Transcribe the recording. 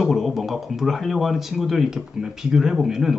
뭔가 공부를 하려고 하는 친구들 이렇게 보면 비교를 해보면은.